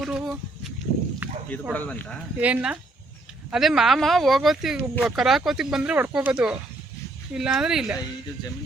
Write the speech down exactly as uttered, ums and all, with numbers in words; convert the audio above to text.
ಊರು. ಇದು ಕೊಡಲ್ವಂತ? ಏನ ಅದೇ ಮಾಮ ಹೋಗೋತಿಗೆ ಕರಾಕೋತಿಗೆ ಬಂದರೆ ಹೊಡ್ಕೋಗೋದು, ಇಲ್ಲ ಅಂದರೆ ಇಲ್ಲ. ಇದು ಜಮೀನು.